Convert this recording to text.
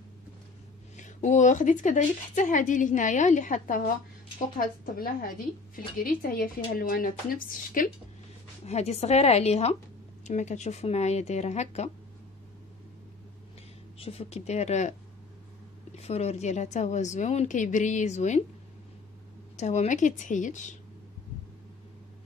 وخديت كذلك حتى هذه اللي هنايا اللي حطاها فوق هذه الطبلة، هذه في ال gris حتى هي فيها اللوانات نفس الشكل. هذه صغيرة عليها كما كتشوفوا معايا دايرة هكا، شوفوا كي داير ال fourrure ديالها حتى هو زوين، كيبري زوين حتى هو ما كيتحيدش.